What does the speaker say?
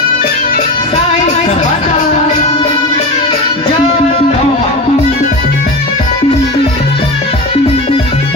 Sai Sabata.